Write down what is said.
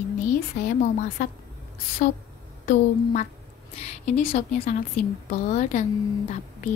Ini saya mau masak sop tomat. Ini sopnya sangat simple dan tapi